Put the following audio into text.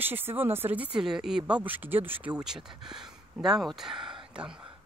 Чаще всего нас родители и бабушки, дедушки учат. Да, вот там.